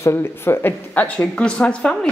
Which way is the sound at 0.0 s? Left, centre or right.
Left.